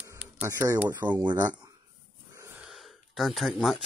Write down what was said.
I'll show you what's wrong with that. Don't take much.